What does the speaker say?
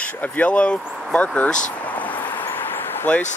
Of yellow markers placed.